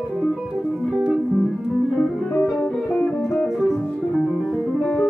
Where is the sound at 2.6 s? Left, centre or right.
Left.